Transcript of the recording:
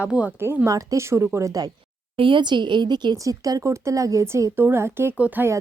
বাবুয়াকে মারতে শুরু করে দেয়। ভাইয়াজি এইদিকে চিৎকার করতে লাগে যে তোরা কে কোথায়।